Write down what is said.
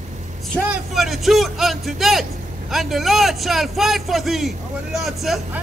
Strive for the truth unto death, and the Lord shall fight for thee. And what the Lord say?